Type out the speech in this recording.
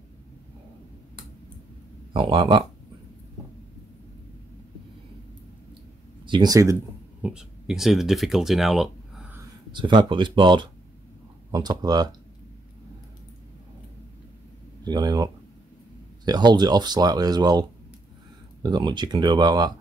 Out like that. So you can see the, oops, you can see the difficulty now, look. So if I put this board on top of there, it's gone in, look. So it holds it off slightly as well. There's not much you can do about that.